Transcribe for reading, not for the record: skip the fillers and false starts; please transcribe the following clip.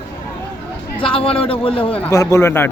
যা বলে ওটা বললে হবে না। বলবেন না।